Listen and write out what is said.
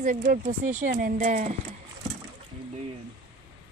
It's a good position in there. Indeed.